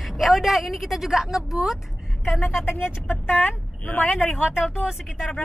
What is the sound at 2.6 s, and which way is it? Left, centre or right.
Speech, left.